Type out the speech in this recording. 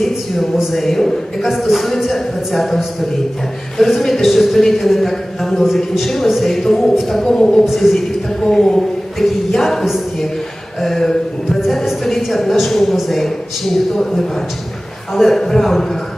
Музею, яка стосується ХХ століття. Ви розумієте, що століття не так давно закінчилося, і тому в такому обсязі і в такій якості ХХ століття в нашому музеї ще ніхто не бачив. Але в рамках